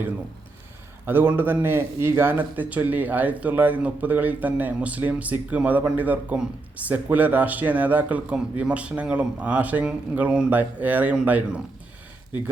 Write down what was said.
അതുകൊണ്ടുതന്നെ ഈ ഗാനത്തെച്ചൊല്ലി 1930-കളിൽ തന്നെ മുസ്ലിം, സിഖ് മതപണ്ഡിതർക്കും സെക്കുലർ രാഷ്ട്രീയ നേതാക്കൾക്കും വിമർശനങ്ങളും ആശങ്കകളും ഏറെയുണ്ടായിരുന്നു.